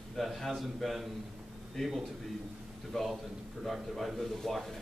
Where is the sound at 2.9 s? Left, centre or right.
Centre.